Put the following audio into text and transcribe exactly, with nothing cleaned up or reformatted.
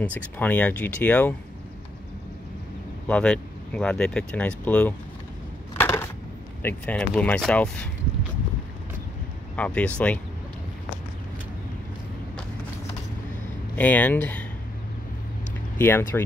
Six Pontiac G T O. Love it. I'm glad they picked a nice blue. Big fan of blue myself, obviously. And the M three.